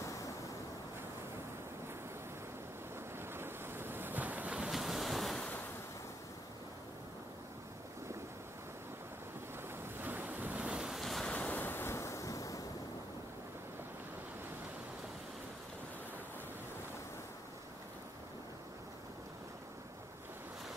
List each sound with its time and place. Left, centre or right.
3.2 s waves: right
4.6 s waves: centre
9.9 s waves: right; by 11.2 s centre
11.2 s waves: centre
11.6 s waves: left